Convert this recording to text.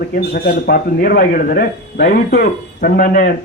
ಕೇಂದ್ರ ಸರ್ಕಾರದ ಪಾತ್ರ ನೇರವಾಗಿ ಹೇಳಿದರೆ, ದಯವಿಟ್ಟು ಸನ್ಮಾನ್ಯ.